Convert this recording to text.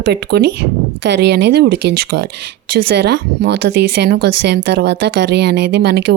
పెట్టుకుని కర్రీ అనేది ఉడికించుకోవాలి. చూసారా, మూత తీసాను. కొంచెం తర్వాత కర్రీ అనేది మనకి.